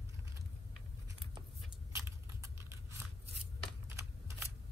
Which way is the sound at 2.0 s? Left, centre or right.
Centre.